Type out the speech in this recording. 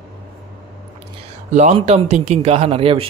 Long term திங்கிங்காக நிறைய விஷயம்.